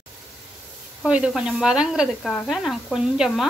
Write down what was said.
இப்போ இது கொஞ்சம் வதங்குறதுக்காக நான் கொஞ்சமாக